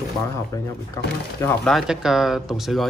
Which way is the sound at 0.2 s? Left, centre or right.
Centre.